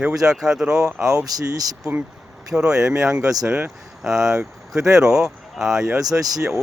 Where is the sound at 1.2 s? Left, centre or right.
Right.